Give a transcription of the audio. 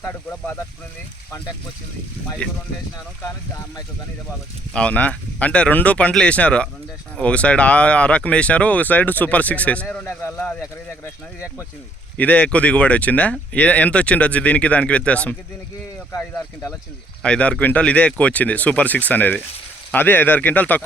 తడు కూడా బాగా తట్టుకునింది, పంట ఎక్కువ వచ్చింది. మైకు రెండు వేసినాను కానీ మైకు కానీ ఇదే బాగా వచ్చింది. అవునా? అంటే రెండు పంటలు వేసినారు. రెండు వేసినాను. ఒక సైడ్ ఆ రకం వేసినారు, ఒక సైడ్ సూపర్ 6 వేసినారు. 2 ఎకరాల్లో అది ఎకర ఇది ఎకర వేసినా ఇది ఎక్కువ వచ్చింది. ఇదే ఎక్కువ దిగుబడి వచ్చిందా? ఎంత వచ్చింది దీనికి దానికి వ్యత్యాసం? దానికి దీనికి ఒక 5-6 క్వింటాలు వచ్చింది. 5-6 క్వింటాలు ఇదే ఎక్కువ వచ్చింది సూపర్ 6 అనేది. అదే 5-6 క్వింటాలు తక్కువ.